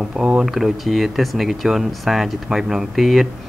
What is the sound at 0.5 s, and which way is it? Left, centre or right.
Speech, centre.